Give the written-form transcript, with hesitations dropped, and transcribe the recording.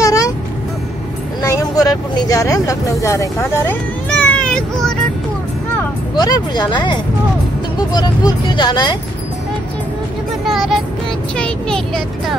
जा रहा है? नहीं, हम गोरखपुर नहीं जा रहे हैं, हम लखनऊ जा रहे हैं। कहाँ जा रहे हैं? नहीं, गोरखपुर। गोरखपुर जाना है? तुमको गोरखपुर क्यों जाना है? मुझे बनारस में अच्छा ही नहीं लगता।